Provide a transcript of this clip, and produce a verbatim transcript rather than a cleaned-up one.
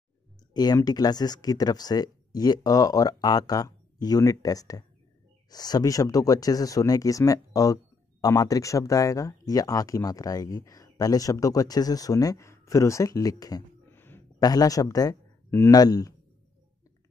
A M T classes की तरफ से ये अ और आ का यूनिट टेस्ट है। सभी शब्दों को अच्छे से सुने कि इसमें अ अमात्रिक शब्द आएगा या आ की मात्रा आएगी। पहले शब्दों को अच्छे से सुने, फिर उसे लिखें। पहला शब्द है नल।